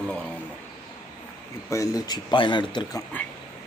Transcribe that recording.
இப்போ எந்திரிச்சு பாயெல்லாம் எடுத்திருக்கான்.